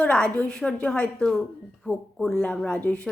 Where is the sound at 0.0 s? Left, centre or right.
Centre.